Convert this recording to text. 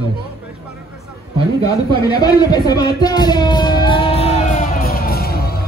Tá ligado, família? Barulho pra essa batalha!